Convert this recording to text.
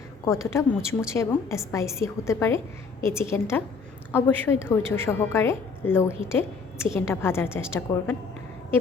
কতটা মুচমুচে এবং স্পাইসি হতে পারে এই চিকেনটা। অবশ্যই ধৈর্য সহকারে লো হিটে চিকেনটা ভাজার চেষ্টা করবেন।